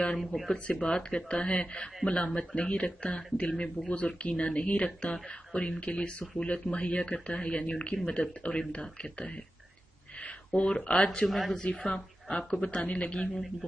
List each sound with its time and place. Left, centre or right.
0.3 s speech: left
11.2 s a woman's voice: centre
11.5 s speech: left